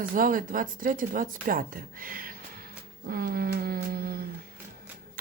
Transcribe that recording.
Казали 23-25.